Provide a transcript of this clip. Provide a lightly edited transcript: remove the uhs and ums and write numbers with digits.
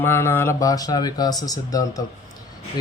నిర్మాణాల భాషా వికాస సిద్ధాంతం.